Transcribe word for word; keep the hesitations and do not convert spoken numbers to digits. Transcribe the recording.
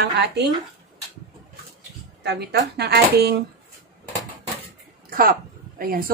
Ng ating, tawag ito, ng ating cup. Ayan. So,